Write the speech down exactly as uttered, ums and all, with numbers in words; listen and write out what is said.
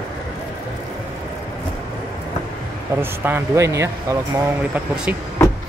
Harus tangan dua ini ya kalau mau ngelipat kursi.